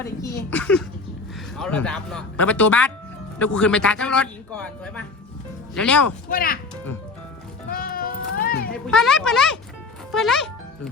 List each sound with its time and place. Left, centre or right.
0.0 s a man's voice: centre
6.3 s speech: left
7.7 s music: left
8.9 s a man's voice: centre